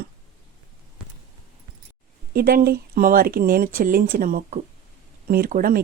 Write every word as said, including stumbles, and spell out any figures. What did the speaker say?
ఇదండి అమ్మవారికి నేను చెల్లించిన మొక్కు. మీరు కూడా మీ.